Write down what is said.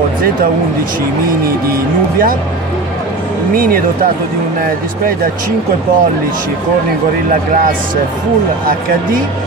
Z11 Mini di Nubia. Il Mini è dotato di un display da 5 pollici con il Gorilla Glass Full HD.